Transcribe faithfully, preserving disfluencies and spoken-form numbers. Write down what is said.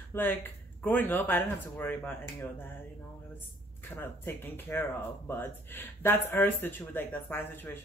Like, growing up, I didn't have to worry about any of that, you know. It was kind of taken care of, but that's her situation, like that's my situation.